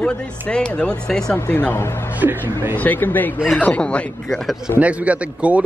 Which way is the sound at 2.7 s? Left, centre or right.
Left.